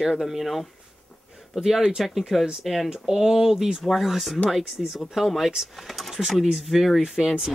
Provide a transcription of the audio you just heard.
Share them, you know. But the Audio-Technicas and all these wireless mics, these lapel mics, especially these very fancy